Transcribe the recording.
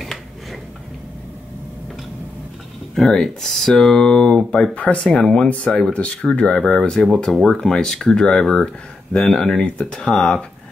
All right, so by pressing on one side with the screwdriver, I was able to work my screwdriver then underneath the top.